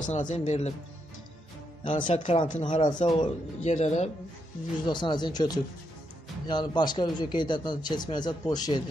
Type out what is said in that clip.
AZN verilib. Yəni sərt karantin harasa o yerlərə 190 AZN köçüb. Yəni başqa qeydiyyatdan keçməyəcək boş yerdir.